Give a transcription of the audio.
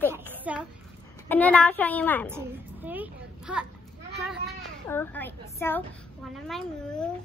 So, and then I'll show you my move. 2, 3, huh, huh. Oh. Wait, so one of my moves.